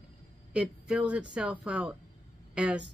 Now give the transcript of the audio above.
It fills itself out as